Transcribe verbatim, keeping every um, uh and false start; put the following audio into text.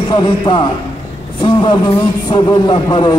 Carità, fin dall'inizio della Quaresima.